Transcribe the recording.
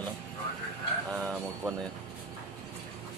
Ano? Magkuha na yan.